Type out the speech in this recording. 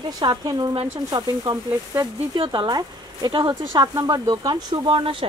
সাথে নূর mansion shopping কমপ্লেক্সের দ্বিতীয় তলায়। এটা হচ্ছে 7 নম্বর দোকান, সুবর্ণা।